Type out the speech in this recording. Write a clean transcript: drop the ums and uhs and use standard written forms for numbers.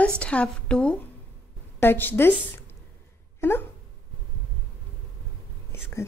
Just have to touch this, है ना, इसका।